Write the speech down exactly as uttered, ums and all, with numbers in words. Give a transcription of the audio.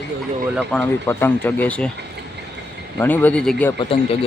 જો જો ઓલા પણ અભી પતંગ ચગે છે. ઘણી બધી જગ્યાએ પતંગ ચગે.